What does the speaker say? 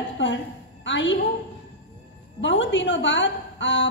पर आई हूँ। बहुत दिनों बाद आप।